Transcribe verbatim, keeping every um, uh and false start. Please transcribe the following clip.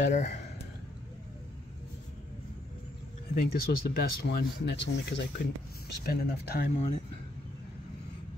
Better. I think this was the best one, and that's only because I couldn't spend enough time on it.